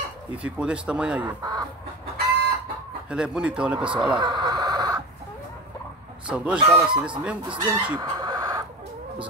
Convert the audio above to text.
E ficou desse tamanho aí. Ele é bonitão, né, pessoal? Olha lá. São dois galos assim, desse mesmo tipo. Os